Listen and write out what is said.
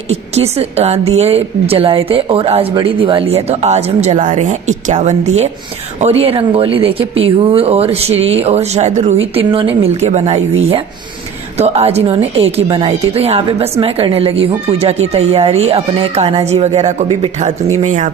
21 दिए जलाए थे और आज बड़ी दिवाली है तो आज हम जला रहे हैं 51 दिए। और ये रंगोली देखिए पीहू और श्री और शायद रूही तीनों ने मिलके बनाई हुई है, तो आज इन्होंने एक ही बनाई थी। तो यहाँ पे बस मैं करने लगी हूँ पूजा की तैयारी, अपने कान्हा जी वगैरह को भी बिठा दूंगी मैं यहाँ।